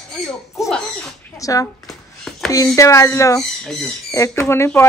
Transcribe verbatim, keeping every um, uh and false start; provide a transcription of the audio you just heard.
চ, তিনটে বাজলো, একটুখানি পর।